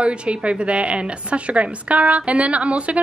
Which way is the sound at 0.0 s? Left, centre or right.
Right.